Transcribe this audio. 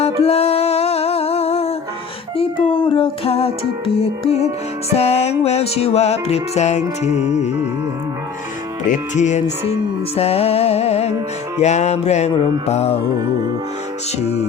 บลา ในปวงโรคาที่เบียดเบียน แสงแววชีวาเปรียบแสงเทียน เปรียบเทียนสิ้นแสง ยามแรงลมเป่า ชี